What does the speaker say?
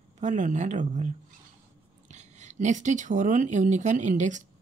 For lunar rover. Next is Hurun Unicorn Index.